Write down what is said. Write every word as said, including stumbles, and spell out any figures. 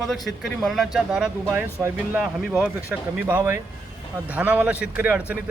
उत्पादक शेतकरी मरणाच्या दारात उभा आहे. सोयाबीनला हमी भावापेक्षा कमी भाव आहे. धानावाला शेतकरी अडचणीत.